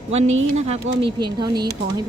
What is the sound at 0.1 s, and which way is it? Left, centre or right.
A woman's voice, right.